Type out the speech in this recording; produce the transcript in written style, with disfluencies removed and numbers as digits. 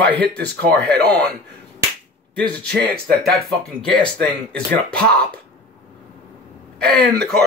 I hit this car head on, there's a chance that that fucking gas thing is gonna pop and the car.